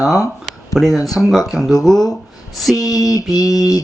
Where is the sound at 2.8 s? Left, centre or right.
Left.